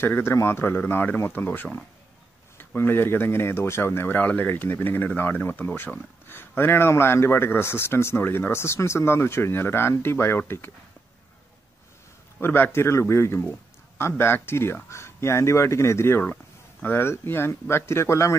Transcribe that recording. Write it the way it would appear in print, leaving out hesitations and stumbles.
ശരീരത്തിന് മാത്രമല്ല, ഒരു നാടിന് മൊത്തം ദോഷമാണ്. അപ്പോൾ നിങ്ങൾ വിചാരിക്കും അതെങ്ങനെ ദോഷമാവുന്നത്, ഒരാളല്ലേ കഴിക്കുന്നത്, പിന്നെ എങ്ങനെ ഒരു നാടിന് മൊത്തം ദോഷമാവുന്നത്? അതിനെയാണ് നമ്മൾ ആൻറ്റിബയോട്ടിക് റെസിസ്റ്റൻസ് എന്ന് വിളിക്കുന്നത്. റെസിസ്റ്റൻസ് എന്താണെന്ന് വെച്ച് കഴിഞ്ഞാൽ, ഒരു ആൻറ്റിബയോട്ടിക് ഒരു ബാക്ടീരിയയിൽ ഉപയോഗിക്കുമ്പോൾ ആ ബാക്ടീരിയ ഈ ആൻറ്റിബയോട്ടിക്കിനെതിരെയുള്ള, അതായത് ഈ ബാക്ടീരിയ കൊല്ലാൻ വേണ്ടി.